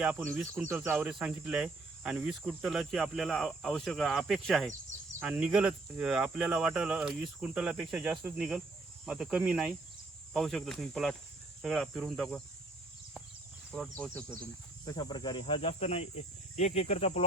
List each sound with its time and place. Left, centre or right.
0.0 s cricket: centre
13.7 s cricket: centre
14.8 s speech: centre